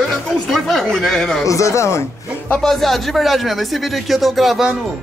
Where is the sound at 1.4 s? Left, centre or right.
Left.